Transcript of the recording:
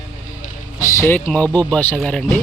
షేక్ మహబూబ్ బాషా గారండి.